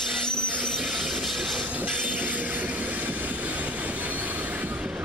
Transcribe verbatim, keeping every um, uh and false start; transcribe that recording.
(no speech)